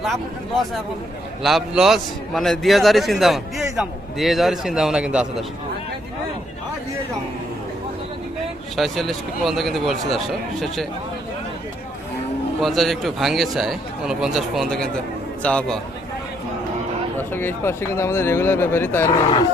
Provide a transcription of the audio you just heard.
লাভ loss এখন। লাভ loss মানে দিয়ে যাওয়ারই চিন্তা ভাবনা। দিয়েই যাবো। দিয়ে যাওয়ারই চিন্তা ভাবনা কিন্তু আছে দর্শক। 46 কি পর্যন্ত কিন্তু বলছে দর্শক। শেষে 50 একটু ভাঙ্গে চায়, 49 পর্যন্ত কিন্তু চাওয়া পাওয়া। দর্শক, এই পাশে কিন্তু আমাদের রেগুলার ব্যাপারই তাই।